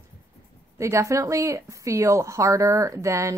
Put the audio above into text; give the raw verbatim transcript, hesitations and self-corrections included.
They definitely feel harder than